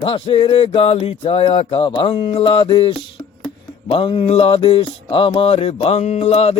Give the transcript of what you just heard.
ঘাসের গালিচায় আঁকা বাংলাদেশ, বাংলাদেশ আমার বাংলাদেশ।